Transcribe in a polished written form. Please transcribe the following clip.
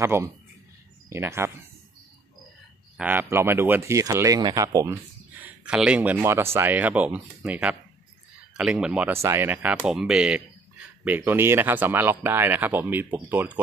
ครับผม นี่นะครับ ครับเรามาดูกันที่คันเร่งนะครับผม คันเร่งเหมือนมอเตอร์ไซค์ครับผมนี่ครับ คันเร่งเหมือนมอเตอร์ไซค์นะครับผมเบรกตัวนี้นะครับ สามารถล็อกได้นะครับผมมีปุ่มตัวกด